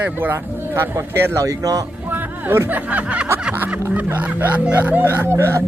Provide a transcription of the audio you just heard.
บัวละคักกว่าแค้นเราอีกเนาะ